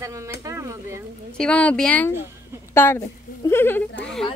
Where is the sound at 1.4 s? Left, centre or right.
Centre.